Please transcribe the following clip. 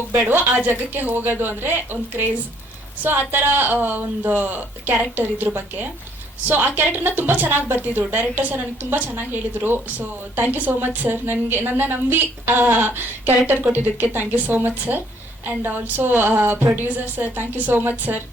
ಹೋಗ್ಬೇಡವೋ ಆ ಜಾಗಕ್ಕೆ ಹೋಗೋದು ಅಂದರೆ ಒಂದು ಕ್ರೇಜ್. ಸೊ ಆ ಥರ ಒಂದು ಕ್ಯಾರೆಕ್ಟರ್ ಇದ್ರ ಬಗ್ಗೆ. ಸೊ ಆ ಕ್ಯಾರೆಕ್ಟರ್ನ ತುಂಬ ಚೆನ್ನಾಗಿ ಬರ್ತಿದ್ರು ಡೈರೆಕ್ಟರ್ ಸರ್. ನನಗೆ ತುಂಬ ಚೆನ್ನಾಗಿ ಹೇಳಿದರು. So thank you so much, sir. ನನಗೆ ನನ್ನ ನಂಬಿ ಆ ಕ್ಯಾರೆಕ್ಟರ್ ಕೊಟ್ಟಿದ್ದಕ್ಕೆ thank you so much, sir. And also producer sir, thank you so much, sir.